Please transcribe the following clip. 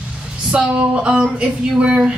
So, if you were